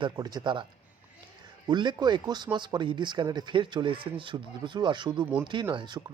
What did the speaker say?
করেছে তারা। উল্লেখ্য, 21 মাস পরে ইডি স্ক্যানারে ফের চলে এসেছেন সুদীপ বসু। আর শুধু মন্ত্রী নয়,